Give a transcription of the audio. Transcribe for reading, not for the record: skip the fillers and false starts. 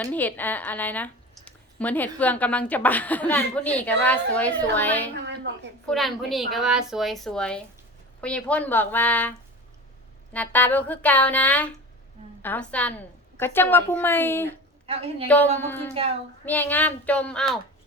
อนเห็ดอะไรนะ เหมือนเห็ดเฟืองกำลังจะบาน ผู้นั้นผู้นี้ก็ว่าสวยสวย ผู้นั้นผู้นี้ก็ว่าสวยสวยผู้ใหญ่พ่นบอกว่า หน้าตาบ่คือเก่านะ เอ้า ว่าซั่น ก็จังว่าผู้ใหม่ เอาเห็นยัง จม ว่าบ่คือเก่า เมียงามจมเอ้า